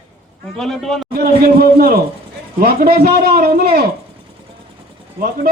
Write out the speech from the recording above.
ఇంకో లడ్డు 100 అడిగిపోతున్నారు. ఒకటోసారి 600, ఒకటో.